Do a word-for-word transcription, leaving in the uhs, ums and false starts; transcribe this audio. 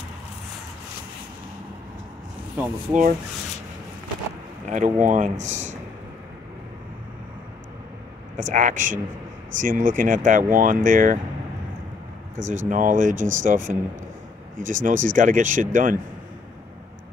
On the floor. Knight of Wands. That's action. See him looking at that wand there, because there's knowledge and stuff, and he just knows he's got to get shit done.